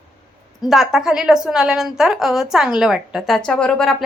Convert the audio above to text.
दाताखाली लसूण आल्यानंतर चांगलं वाटतं. त्याच्याबरोबर आपल्या.